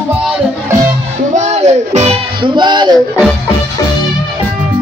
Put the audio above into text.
Lubaale, lubaale, lubaale.